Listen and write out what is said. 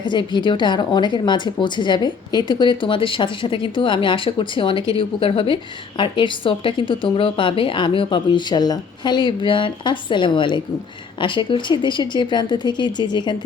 যায় ভিডিওটা আরও অনেকের মাঝে পৌঁছে যাবে। এতে করে তোমাদের সাথে সাথে কিন্তু আমি আশা করছি অনেকেরই উপকার হবে, আর এর সবটা কিন্তু তোমরাও পাবে, আমিও পাবো ইনশাল্লাহ। হ্যালো ইব্রান, আসসালামু আলাইকুম। আশা করছি দেশের যে প্রান্ত থেকে যে যেখান